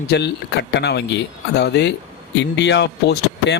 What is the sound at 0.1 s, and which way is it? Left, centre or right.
Speech, left.